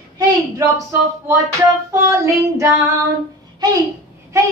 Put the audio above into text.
Hey, drops of water falling down. Hey, hey.